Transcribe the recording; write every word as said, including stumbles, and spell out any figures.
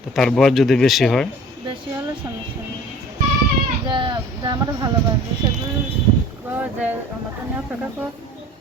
তো তার বয়স যদি বেশি হয়? বেশি হলে সমস্যা নেই। যা যা আমার ভালোবাসবে সেগুলো যে আমার জন্য অপেক্ষা কর।